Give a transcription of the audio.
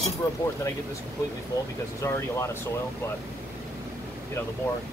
Super important that I get this completely full because there's already a lot of soil, but you know, the more